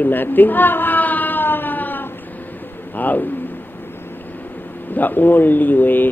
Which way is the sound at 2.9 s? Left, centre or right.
Left.